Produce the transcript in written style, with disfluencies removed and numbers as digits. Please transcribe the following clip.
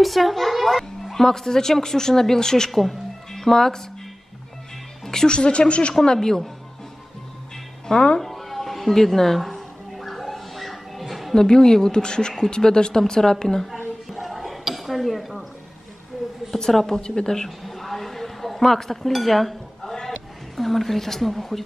Макс, ты зачем Ксюше набил шишку? Макс? Ксюша, зачем шишку набил? А? Бедная. Набил ей вот тут шишку, у тебя даже там царапина. Пистолетом. Поцарапал тебе даже. Макс, так нельзя. А Маргарита снова ходит.